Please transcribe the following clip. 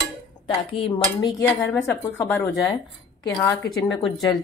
ताकि मम्मी के घर में सबको खबर हो जाए कि हाँ किचन में कुछ जल।